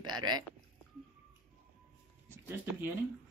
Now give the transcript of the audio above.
Bad, right? Just the beginning.